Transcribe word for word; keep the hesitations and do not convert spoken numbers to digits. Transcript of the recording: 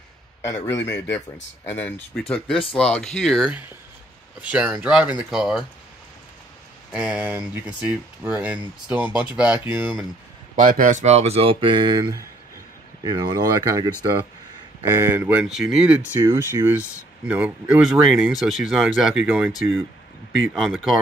And it really made a difference. And then we took this log here of Sharon driving the car, and you can see we're in still in a bunch of vacuum, and bypass valve is open, you know, and all that kind of good stuff. And when she needed to, she was, you know, it was raining, so she's not exactly going to beat on the car.